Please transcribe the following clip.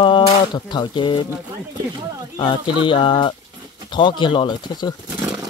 Thật thở chế chỉ đi thó kia lò lại thế chứ.